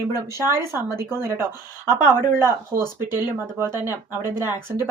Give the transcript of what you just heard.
ഷാരി സമ്മതിക്കൊന്നുമില്ല കേട്ടോ. അപ്പൊ അവിടെയുള്ള ഹോസ്പിറ്റലിലും അതുപോലെ തന്നെ അവിടെ എന്തെങ്കിലും ആക്സിഡന്റ്.